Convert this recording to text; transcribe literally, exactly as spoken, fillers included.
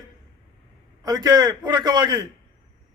ಅದಕ್ಕೆ ಪೂರಕವಾಗಿ.